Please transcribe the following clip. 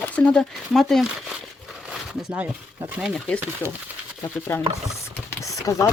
Це треба мати, не знаю, натхнення, хист до цього, як тут правильно сказати.